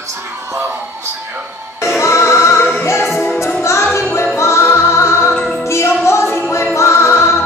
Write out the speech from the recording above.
C'est de croire en ton Seigneur. Yesu mchungaji mwema, kiongozi mwema.